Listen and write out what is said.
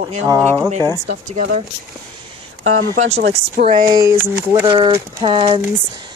Animal you can make and stuff together. A bunch of like sprays and glitter pens.